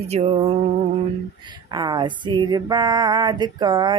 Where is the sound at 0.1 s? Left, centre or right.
Right.